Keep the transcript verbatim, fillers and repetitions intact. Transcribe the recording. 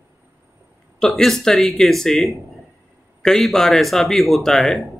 तो इस तरीके से कई बार ऐसा भी होता है।